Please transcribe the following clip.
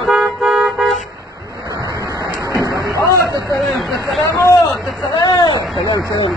תצלם, תצלם, תצלם! צלם, צלם.